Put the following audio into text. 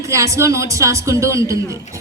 క్లాస్లో నోట్స్ రాసుకుంటూ ఉంటుంది.